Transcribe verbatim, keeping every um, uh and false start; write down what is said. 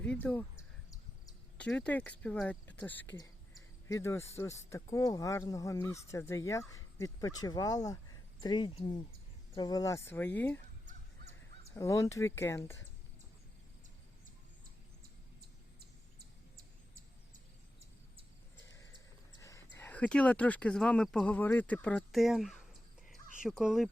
Відео. Чуєте, як співають пташки? Відео з ось такого гарного місця, де я відпочивала три дні. Провела свої long weekend. Хотіла трошки з вами поговорити про те, що коли